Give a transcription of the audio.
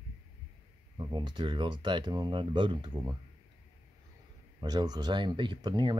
Dat moet natuurlijk wel de tijd hebben om naar de bodem te komen. Maar zoals ik al zei, een beetje paneer.